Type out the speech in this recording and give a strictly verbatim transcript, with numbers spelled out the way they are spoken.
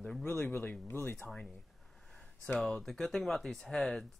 They're really, really, really tiny. So the good thing about these heads,